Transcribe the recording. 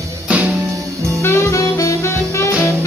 (no speech)